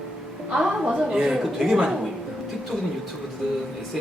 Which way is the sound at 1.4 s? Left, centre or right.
Centre.